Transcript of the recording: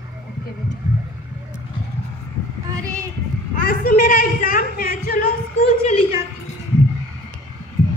Okay बेटा। अरे आज तो मेरा एग्जाम है, चलो स्कूल चली जाती हूँ।